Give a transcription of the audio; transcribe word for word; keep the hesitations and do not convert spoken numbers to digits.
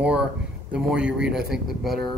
More, the more you read, I think the better.